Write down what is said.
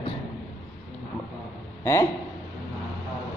Eh?